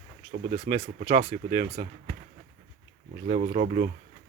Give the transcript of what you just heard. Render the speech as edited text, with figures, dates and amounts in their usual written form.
Що буде смисл по часу і подивимося. Можливо, зроблю.